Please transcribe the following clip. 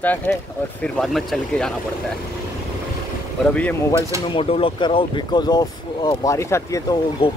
है और फिर बाद में चल के जाना पड़ता है। और अभी ये मोबाइल से मैं मोटो व्लॉग कर रहा हूँ because of बारिश आती है तो।